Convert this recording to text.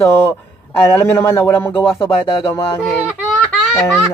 So, alam niyo naman na walang magawa sa bahay talaga mga anghel. And